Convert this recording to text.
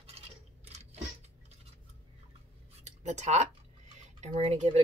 The top, and we're going to give it a